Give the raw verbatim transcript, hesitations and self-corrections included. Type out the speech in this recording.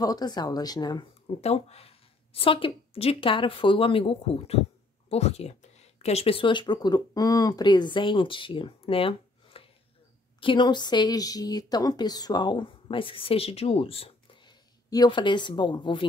Volta às aulas, né? Então, só que de cara foi o amigo oculto. Por quê? Porque as pessoas procuram um presente, né? Que não seja tão pessoal, mas que seja de uso. E eu falei assim, bom, vou vir.